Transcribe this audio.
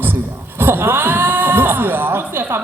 เสือ ลูกเสือ ลูกเสือสา